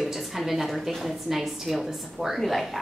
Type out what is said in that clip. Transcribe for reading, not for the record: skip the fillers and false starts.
Which is kind of another thing that's nice to be able to support. We like that.